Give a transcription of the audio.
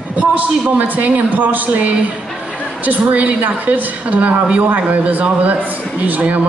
Partially vomiting and partially just really knackered. I don't know how your hangovers are, but that's usually how